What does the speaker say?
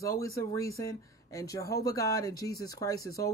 Always a reason, and Jehovah God and Jesus Christ is always.